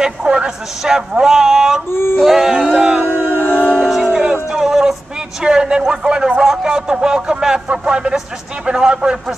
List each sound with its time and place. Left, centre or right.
0.0 s a man's voice: centre
1.9 s yodeling: left
2.1 s a sound: centre
2.5 s music: centre
3.1 s howl: right
3.3 s howl: left
3.8 s music: centre
5.4 s a man's voice: centre